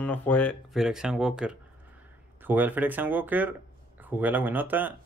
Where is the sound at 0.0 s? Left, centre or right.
Centre.